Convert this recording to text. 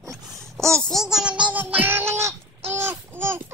Is she gonna be the dominant in this?